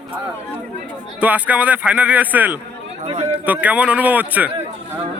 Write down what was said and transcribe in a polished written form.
তো আজকে আমাদের ফাইনাল রিহার্সেল, তো কেমন অনুভব হচ্ছে?